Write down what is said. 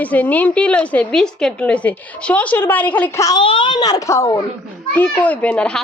নিমটি লইছে, বিস্কিট লইছে, শ্বশুর বাড়ি খালি খাওন আর খাওন, কি কইবেন আর।